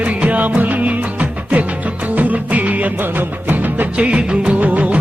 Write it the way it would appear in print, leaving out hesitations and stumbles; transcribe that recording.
தெரியாமல் தெற்று கூறும் தீய மனம் தீர்ந்த செய்குவோம்.